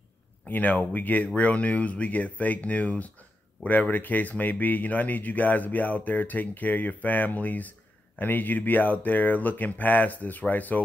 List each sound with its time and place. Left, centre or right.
0.5 s speech: left